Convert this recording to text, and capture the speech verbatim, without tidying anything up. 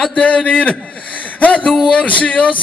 عدانين هذا ورشي.